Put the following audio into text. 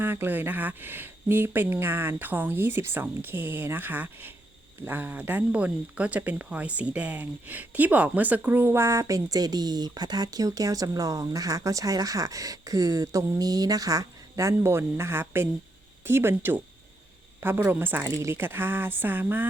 ากๆเลยนะคะ นี่เป็นงานทอง 22K นะคะ ด้านบนก็จะเป็นพลอยสีแดง ที่บอกเมื่อสักครู่ว่าเป็นเจดีย์พระธาตุเขี้ยวแก้วจำลองนะคะ ก็ใช่แล้วค่ะ คือตรงนี้นะคะ ด้านบนนะคะเป็นที่บรรจุ พระบรมสารีริกธาตุสามารถ